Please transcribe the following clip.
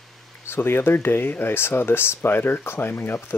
So the other day I saw this spider climbing up the